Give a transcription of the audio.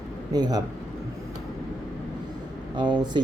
นี่ครับ เอา